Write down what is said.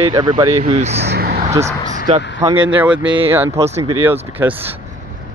Everybody who's just stuck, hung in there with me on posting videos, because